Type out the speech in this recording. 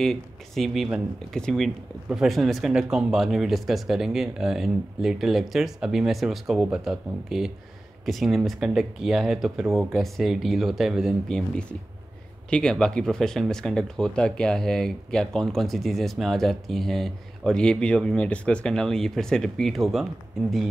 किसी भी professional misconduct को हम बाद में भी डिस्कस करेंगे in later lectures. अभी मैं सिर्फ उसका वो बताता हूँ कि किसी ने मिसकंडक्ट किया है तो फिर वो कैसे डील होता है with in PMDC। ठीक है, बाकी प्रोफेशनल मिसकंडक्ट होता क्या है, क्या कौन कौन सी चीज़ें इसमें आ जाती हैं, और ये भी जो अभी मैं डिस्कस करने वाला हूँ ये फिर से रिपीट होगा इन दी।